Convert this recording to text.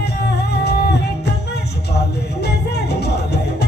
छुपा ले, घुमा ले।